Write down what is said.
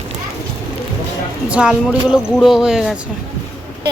ঝালমুড়িগুলো গুঁড়ো হয়ে গেছে।